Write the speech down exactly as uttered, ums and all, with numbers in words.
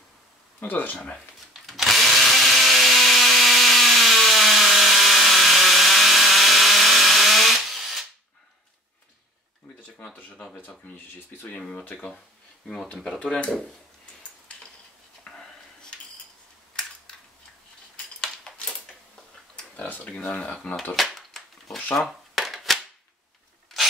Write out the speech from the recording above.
No to zaczynamy. Widać, akumulator żelowy całkiem nieźle się spisuje mimo tego, mimo temperatury. Teraz oryginalny akumulator Boscha.